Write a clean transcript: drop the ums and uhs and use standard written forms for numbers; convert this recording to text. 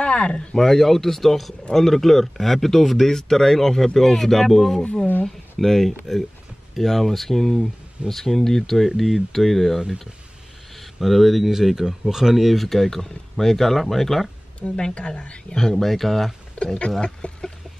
Daar. Maar je auto is toch andere kleur? Heb je het over deze terrein of heb je over daarboven? Nee, ja, misschien die tweede, ja. Die tweede. Maar dat weet ik niet zeker. We gaan nu even kijken. Ben je klaar? Ben je klaar? Ik ben klaar, ja. Ben je klaar? Ben je klaar?